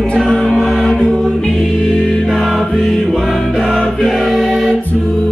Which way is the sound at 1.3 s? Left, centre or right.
Centre.